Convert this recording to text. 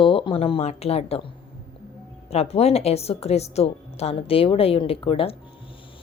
మనం మాట్లాడడం. ప్రభు అయిన యేసుక్రీస్తు తాను దేవుడై ఉండి కూడా.